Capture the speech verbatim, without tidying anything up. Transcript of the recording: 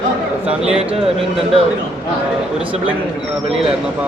ഫാമിലിയായിട്ട്, I mean, എന്റെ ഒരു സിബ്ലിംഗ് വെളിയിലായിരുന്നു. അപ്പോൾ.